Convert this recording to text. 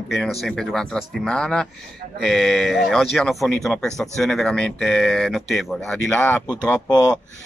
Impegnano sempre durante la settimana e oggi hanno fornito una prestazione veramente notevole. Al di là purtroppo